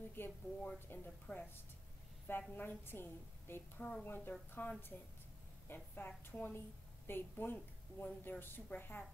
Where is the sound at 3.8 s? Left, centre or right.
Centre.